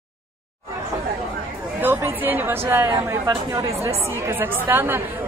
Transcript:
Добрый день, уважаемые партнеры из России и Казахстана.